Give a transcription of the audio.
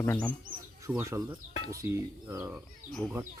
আপনার নাম? Subhash Haldar, OC Goghat.